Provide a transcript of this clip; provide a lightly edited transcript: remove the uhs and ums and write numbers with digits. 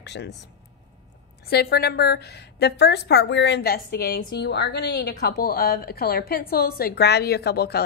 So for the first part, we're investigating. So you are going to need a couple of color pencils. So grab you a couple of color.